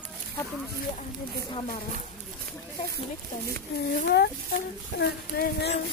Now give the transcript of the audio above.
Haben Sie eine Kamera? Die liegt da nicht.